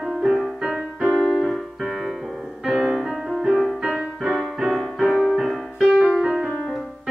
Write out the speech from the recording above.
(no speech)